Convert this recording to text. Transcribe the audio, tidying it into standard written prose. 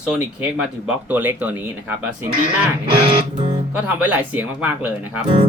Sonicake Multi Box ตัวเล็กตัวนี้นะครับเสียงดีมากนะครับ ก็ทำไว้หลายเสียงมากๆเลยนะครับ